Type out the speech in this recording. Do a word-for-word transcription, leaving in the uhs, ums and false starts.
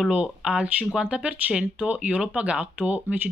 Al cinquanta per cento io l'ho pagato invece.